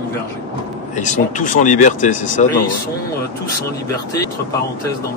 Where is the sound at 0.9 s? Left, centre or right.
Left.